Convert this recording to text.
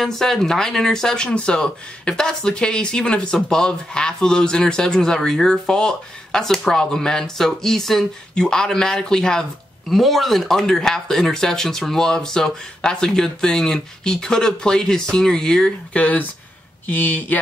Said 9 interceptions, so if that's the case, even if it's above half of those interceptions that were your fault, that's a problem, man. So Eason, you automatically have more than under half the interceptions from Love, so that's a good thing. And he could have played his senior year because he